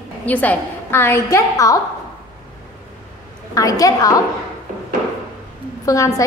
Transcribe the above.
You say, I get up. I get up. Phương Anh say.